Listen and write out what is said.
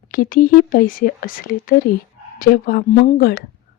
कितीही पैसे असले तरी जेव्हा मंगळ.